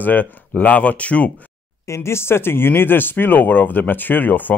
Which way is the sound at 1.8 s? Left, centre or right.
Left.